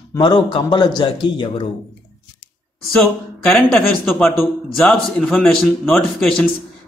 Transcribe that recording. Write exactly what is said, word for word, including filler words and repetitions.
మరో కంబల జాకీ ఎవరు? So current అఫైర్స్తో పాటు jobs information, notifications.